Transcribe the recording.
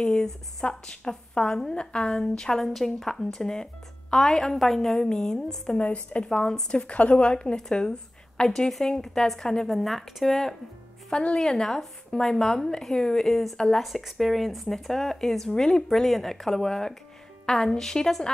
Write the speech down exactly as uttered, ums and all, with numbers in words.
Is such a fun and challenging pattern to knit. I am by no means the most advanced of colourwork knitters. I do think there's kind of a knack to it. Funnily enough, my mum, who is a less experienced knitter, is really brilliant at colourwork, and she doesn't